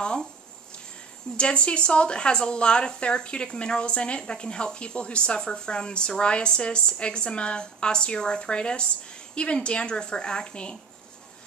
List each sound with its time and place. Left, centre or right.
0.0 s speech: centre
1.3 s speech: left